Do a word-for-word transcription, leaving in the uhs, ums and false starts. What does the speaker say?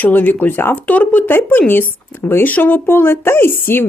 Чоловік узяв торбу та й поніс. Вийшов у поле та й сів.